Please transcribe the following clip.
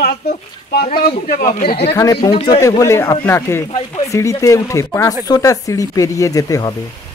এখানে পৌঁছতে হলে আপনাকে সিঁড়িতে উঠে 500টা সিঁড়ি পেরিয়ে যেতে হবে।